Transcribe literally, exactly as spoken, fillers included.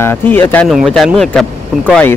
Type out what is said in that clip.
ที่อาจารย์หนุ่มอาจารย์มืดกับคุณก้อย